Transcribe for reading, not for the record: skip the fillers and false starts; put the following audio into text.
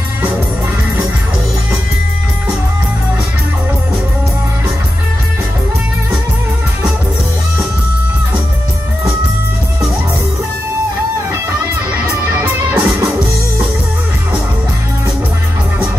(no speech)